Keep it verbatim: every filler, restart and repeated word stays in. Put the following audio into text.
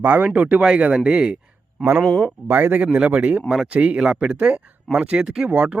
బావి అంటే ఒట్టి బావి కదండి. మనము బావి దగ్గర నిలబడి మన చెయ్యి ఇలా పెడితే మన చేతికి వాటర్.